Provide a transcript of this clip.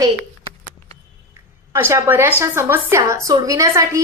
अशा बऱ्याचशा समस्या सोडविण्यासाठी.